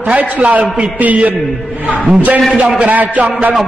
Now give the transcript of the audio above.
ហើយឆ្លើយអំពីទាន។ អញ្ចឹងខ្ញុំកណាចង់ដឹង។